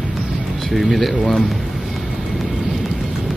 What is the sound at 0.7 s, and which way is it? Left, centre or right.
Speech, centre.